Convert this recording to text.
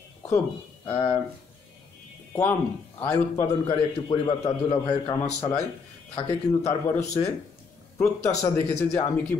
খুব কম আয় উৎপাদনকারী একটি পরিবার তার দুলাভাইয়ের কামারশালায় থাকে, কিন্তু তারপরেও সে প্রত্যাশা দেখেছে যে আমি কি।